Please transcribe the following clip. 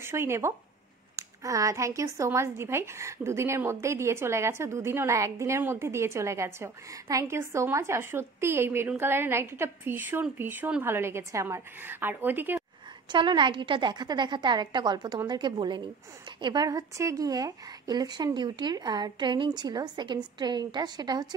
অবশ্যই নেব। Thank you so much দিভাই, দুদিনের মধ্যেই দিয়ে চলে গেছো, দুদিনও না একদিনের মধ্যে দিয়ে চলে গেছো। Thank you so much. আর সত্যি এই মেরুন কালারের নাইটিটা ভীষণ ভীষণ ভালো লেগেছে আমার। আর ওইদিকে চলো নাইটিটা দেখাতে দেখাতে আর একটা গল্প তোমাদেরকে বলে নিই। এবার হচ্ছে গিয়ে ইলেকশন ডিউটির ট্রেনিং ছিল, সেকেন্ড ট্রেনিংটা, সেটা হচ্ছে।